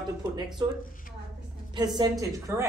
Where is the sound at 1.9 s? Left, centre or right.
Centre.